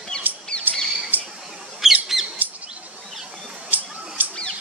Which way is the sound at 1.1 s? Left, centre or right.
Right.